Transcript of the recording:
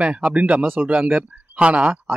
அப்படின்ற மாதிரி சொல்றாங்க. ஆனா.